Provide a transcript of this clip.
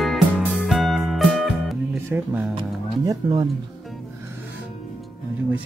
Những cái sếp mà nó nhất luôn. Nói chung cái.